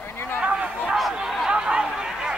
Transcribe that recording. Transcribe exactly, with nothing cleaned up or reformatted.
And you're not.